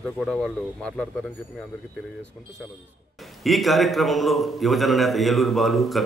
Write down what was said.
కూడా వాళ్ళు మాట్లాడతారని చెప్పి మీ అందరికీ తెలియజేసుకుంటూ సెలవు తీసుకుంటాం. ఈ కార్యక్రమంలో యువజన నేత ఏలూరి బాలు,